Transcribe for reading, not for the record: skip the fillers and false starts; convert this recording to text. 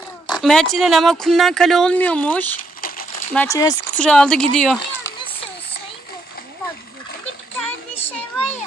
Mert Celal ama kumdan kale olmuyormuş. Mert Celal skuturu aldı gidiyor. Nasıl şey mi? Bak bir tane şey var ya.